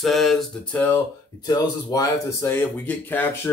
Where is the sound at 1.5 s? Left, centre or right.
Centre.